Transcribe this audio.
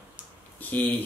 He